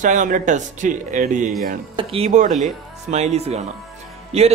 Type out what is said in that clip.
ഇൻസ്റ്റാഗ്രാമിലെ text add ചെയ്യുകയാണ്. കീബോർഡിൽ smileys കാണാം. ഈ ഒരു